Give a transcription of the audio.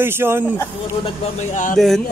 Puro nagmamay-ari. Then,